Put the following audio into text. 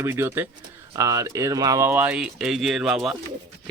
ভিডিওতে। আর এর মা বাবাই এই যে এর বাবা।